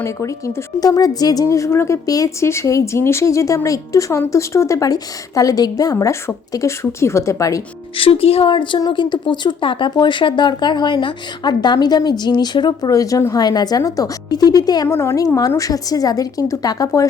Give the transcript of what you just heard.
মনে করি। কিন্তু কিন্তু আমরা যে জিনিসগুলোকে পেয়েছি সেই জিনিসেই যদি আমরা একটু সন্তুষ্ট হতে পারি, তাহলে দেখবে আমরা সবথেকে সুখী হতে পারি। সুখী হওয়ার জন্য কিন্তু প্রচুর টাকা পয়সার দরকার হয় না, আর দামি দামি জিনিসেরও প্রয়োজন হয় না, জানো তো। পৃথিবীতে এমন অনেক মানুষ আছে যাদের কিন্তু টাকা পয়সা।